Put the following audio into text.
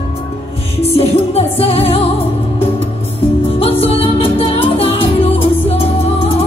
Si es un deseo o solamente una ilusión.